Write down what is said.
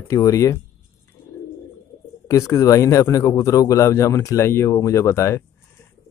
हो रही है। किस किस भाई ने अपने कबूतरों को गुलाब जामुन खिलाई है वो मुझे बताए।